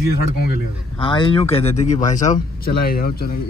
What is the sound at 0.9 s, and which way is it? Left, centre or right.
Speech, centre.